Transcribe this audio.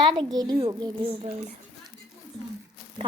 Da geliyor geliyor böyle.